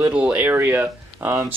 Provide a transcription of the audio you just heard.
Little area.